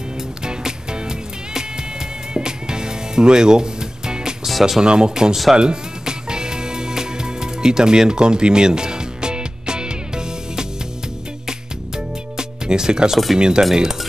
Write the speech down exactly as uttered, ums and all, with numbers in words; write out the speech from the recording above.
Luego sazonamos con sal y también con pimienta. En este caso pimienta negra.